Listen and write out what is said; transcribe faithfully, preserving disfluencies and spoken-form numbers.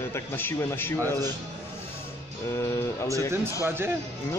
Tak na siłę, na siłę, ale... Ale też- Przy ale, ale jak- tym składzie? No.